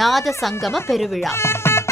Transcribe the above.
நாத சங்கம பெருவிழா.